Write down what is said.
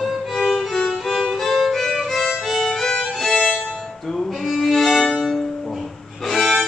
2, 3, 4.